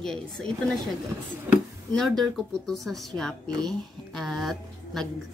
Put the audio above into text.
Guys, so ito na siya guys. In-order ko po to sa Shopee at